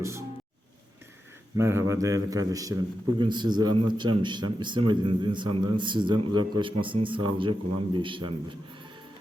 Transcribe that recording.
Merhaba değerli kardeşlerim. Bugün sizlere anlatacağım işlem istemediğiniz insanların sizden uzaklaşmasını sağlayacak olan bir işlemdir.